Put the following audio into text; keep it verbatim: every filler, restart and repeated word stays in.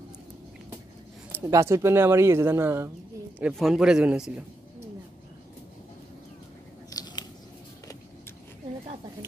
গাছ উঠবে না আমার ইয়ে হয়েছে জানা, ফোন পরে যাবেন ছিল।